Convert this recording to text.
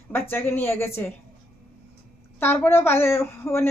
বাচ্চাকে নিয়ে গেছে। তারপরে।